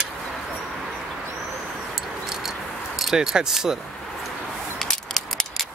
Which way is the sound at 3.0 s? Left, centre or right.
Centre.